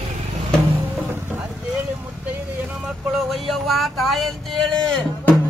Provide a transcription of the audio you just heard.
ಅಂತೇಳಿ ಮುತ್ತೈದೆ ಹೆಣ್ಣು ಮಕ್ಕಳು ಒಯ್ಯವ್ವ ತಾಯಿ ಅಂತೇಳಿ.